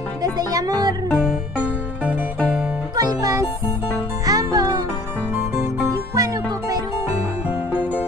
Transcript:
Desde Yamor, Colpas, Ambo y Huánuco, Perú.